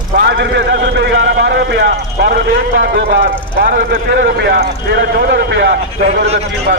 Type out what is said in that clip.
5 रुपया, 10 रुपया, 11, 12 रुपया, 12 रुपया एक बार, दो बार, 12 रुपया, 13 रुपया, 13, 14 रुपया, 14 रुपया तीन बार।